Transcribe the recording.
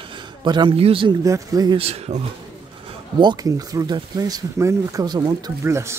But I'm using that place, walking through that place, mainly because I want to bless.